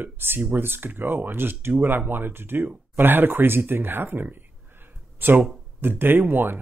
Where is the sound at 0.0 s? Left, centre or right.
Right.